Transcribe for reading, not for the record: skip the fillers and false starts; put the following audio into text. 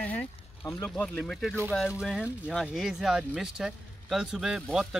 हैं। हम लोग बहुत लिमिटेड लोग आए हुए हैं। यहाँ हेज है, आज मिस्ट है, कल सुबह बहुत।